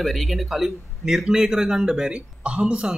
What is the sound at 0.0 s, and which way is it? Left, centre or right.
A man's voice, centre.